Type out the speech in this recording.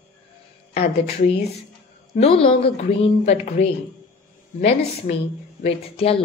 And the trees, no longer green but grey, menace me with their